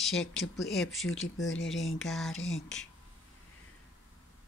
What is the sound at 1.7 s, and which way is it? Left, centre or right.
Speech, centre.